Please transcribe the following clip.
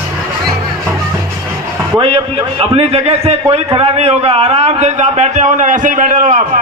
कोई अपनी जगह से कोई खड़ा नहीं होगा, आराम से आप बैठे हो ना, वैसे ही बैठे रहो आप।